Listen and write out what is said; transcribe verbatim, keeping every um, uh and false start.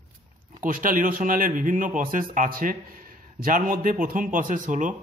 Coastal ইরোশনালের বিভিন্ন process আছে, যার মধ্যে প্রথম প্রসেস হলো।